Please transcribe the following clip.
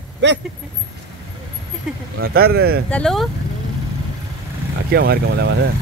Ve. Buenas tardes. Salud. Aquí vamos a ver cómo le va a hacer.